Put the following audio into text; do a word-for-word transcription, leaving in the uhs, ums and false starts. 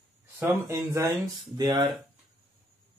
Some enzymes, they are.